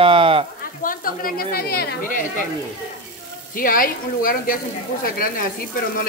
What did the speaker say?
¿A cuánto cree que saliera? Mire, sí hay un lugar donde hacen pupusas grandes así, pero no le